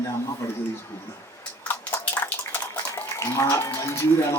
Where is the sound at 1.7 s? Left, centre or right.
Left.